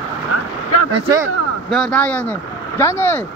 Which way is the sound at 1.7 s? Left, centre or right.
Centre.